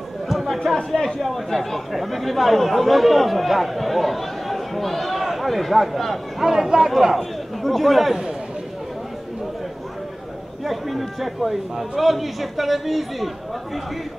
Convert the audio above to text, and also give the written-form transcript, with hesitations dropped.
Kurwa, czas leci, a on czeka. A wygrywają. Zagrał, o. Ale zagrał, ale zagrał! Po cholerze. 5 minut czeka i... Oglądnij się w telewizji!